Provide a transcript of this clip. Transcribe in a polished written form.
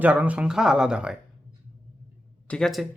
জারণ সংখ্যা আলাদা হয়, ঠিক আছে।